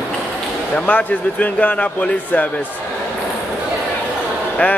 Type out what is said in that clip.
The match is between Ghana Police Service.